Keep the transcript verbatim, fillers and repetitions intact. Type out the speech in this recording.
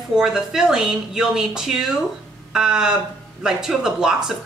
For the filling, you'll need two, uh, like two of the blocks of